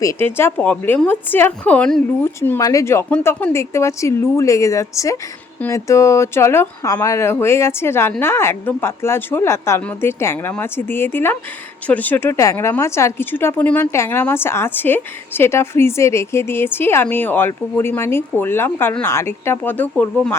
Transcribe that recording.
পেটের যা প্রবলেম হচ্ছে এখন, লু মানে যখন তখন দেখতে পাচ্ছি লু লেগে যাচ্ছে। তো চলো আমার হয়ে গেছে রান্না, একদম পাতলা ঝোল, আর তার মধ্যে ট্যাংরা মাছ দিয়ে দিলাম, ছোট ছোট ট্যাংরা মাছ। আর কিছুটা পরিমাণ ট্যাংরা মাছ আছে, সেটা ফ্রিজে রেখে দিয়েছি। আমি অল্প পরিমাণই করলাম, কারণ আরেকটা পদও করব।